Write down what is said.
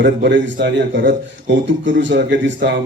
खरेंच बरें दिसता आनी खरेंच कौतूक करूं सारकें दिसता.